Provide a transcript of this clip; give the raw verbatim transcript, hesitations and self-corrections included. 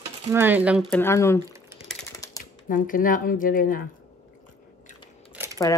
May lang kinanon nang kinaon dire na. Para.